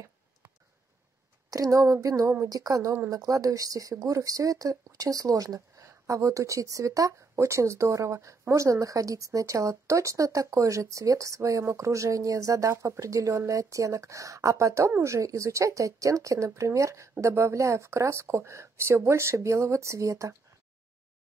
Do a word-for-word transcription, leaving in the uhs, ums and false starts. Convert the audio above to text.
Триномы, биномы, деканомы, накладывающиеся фигуры – все это очень сложно. А вот учить цвета очень здорово. Можно находить сначала точно такой же цвет в своем окружении, задав определенный оттенок, а потом уже изучать оттенки, например, добавляя в краску все больше белого цвета.